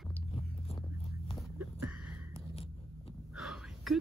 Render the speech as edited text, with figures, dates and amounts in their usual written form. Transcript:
Oh my goodness.